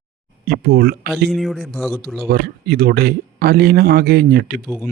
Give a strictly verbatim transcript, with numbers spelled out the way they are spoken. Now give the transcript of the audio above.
ഇപ്പോൾ അലീനയുടെ ഭാഗത്തുള്ളവർ. ഇതോടെ അലീന ആകെ ഞെട്ടിപ്പോകുന്നു.